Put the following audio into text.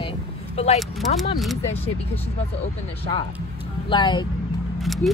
But like, my mom needs that shit because she's about to open the shop. Like,